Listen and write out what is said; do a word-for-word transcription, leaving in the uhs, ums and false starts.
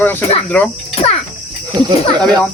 Yung silindro. Sabi ako.